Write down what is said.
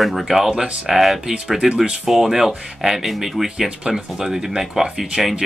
Regardless, Peterborough did lose 4-0 in midweek against Plymouth, although they did make quite a few changes.